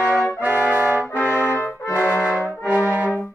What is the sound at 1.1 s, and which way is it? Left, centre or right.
Brass instrument, left.